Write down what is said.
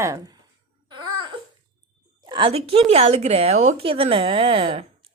அதுக்கே நீ அழுகுற? ஓகே தானே?